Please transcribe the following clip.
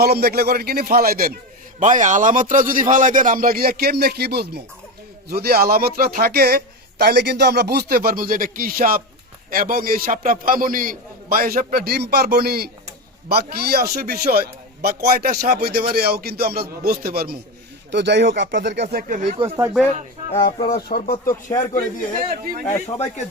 হলম দেখলে করেন কিনি ফালাই দেন। ভাই আলামতরা যদি ফালাই দেন আমরা গিয়া কেমনে কি বুঝবো? যদি আলামতরা থাকে তাহলে কিন্তু আমরা বুঝতে পারবো যে এটা কি সাপ এবং এই সাপটা পাবনি বা এই সাপটা ডিম পারবনি বা কি আসে বিষয় বা কয়টা সাপ হইতে পারে এও কিন্তু আমরা বুঝতে পারবো। তো যাই হোক, আপনাদের কাছে একটা রিকোয়েস্ট থাকবে, আপনারা সর্বাত্মক শেয়ার করে দিয়ে সবাইকে।